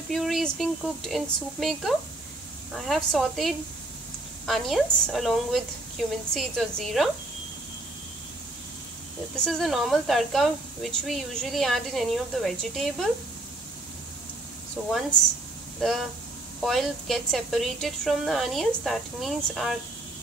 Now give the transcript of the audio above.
Puree is being cooked in soup maker. I have sauteed onions along with cumin seeds or zeera. This is the normal tadka which we usually add in any of the vegetable. So once the oil gets separated from the onions, that means our